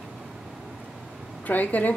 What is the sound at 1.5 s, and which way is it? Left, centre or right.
Speech, left.